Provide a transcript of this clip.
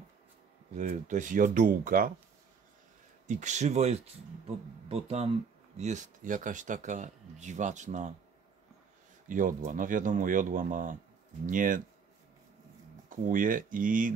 To jest jodółka. I krzywo jest, bo tam jest jakaś taka dziwaczna jodła. No wiadomo, jodła ma nie kłuje i